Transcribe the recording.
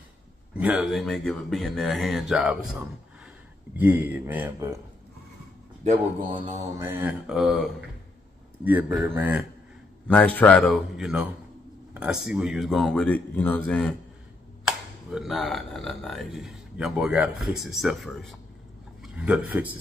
You know, they may give a billionaire a hand job or something. Yeah, man, but that was going on, man. Yeah, Birdman. Nice try, though, you know. I see where you was going with it, you know what I'm saying? But nah. Young boy gotta fix himself first. You gotta fix it.